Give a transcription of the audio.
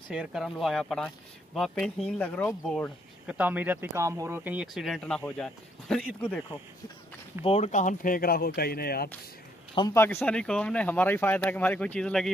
सैर करन लो आया पड़ा है। वहाँ पे ही लग रहा हो बोर्ड कि तामीराती काम हो रहा हो, कहीं एक्सीडेंट ना हो जाए। और इसको देखो बोर्ड कहाँ फेंक रहा हो कहीं ने यार। हम पाकिस्तानी कौम ने हमारा ही फायदा है कि हमारी कोई चीज़ लगी।